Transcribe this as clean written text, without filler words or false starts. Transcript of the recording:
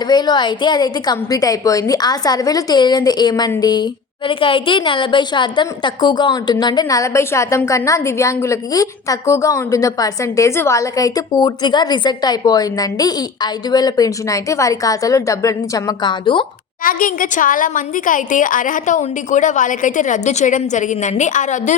సర్వేలో అయితే అదైతే కంప్లీట్ అయిపోయింది. ఆ సర్వేలో తేలినది ఏమండి, ఎవరికైతే 40% తక్కువగా ఉంటుందో, అంటే 40% కన్నా దివ్యాంగులకి తక్కువగా ఉంటుందో పర్సంటేజ్, వాళ్ళకైతే పూర్తిగా రిజెక్ట్ అయిపోయిందండి. ఈ 5,000 పెన్షన్ అయితే వారి ఖాతాలో డబ్బులు అనేది జమ కాదు. అలాగే ఇంకా చాలా మందికి అయితే అర్హత ఉండి కూడా వాళ్ళకైతే రద్దు చేయడం జరిగిందండి. ఆ రద్దు.